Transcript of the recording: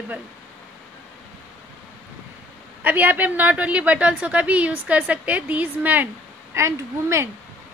अब यहाँ पे हम not only but also का भी यूज़ कर सकते हैं। These man and women.